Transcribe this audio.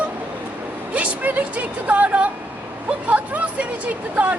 İşbirlikçi iktidara, bu patron sevici iktidara.